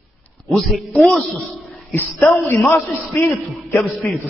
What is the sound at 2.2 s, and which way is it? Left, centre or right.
A man's voice, left.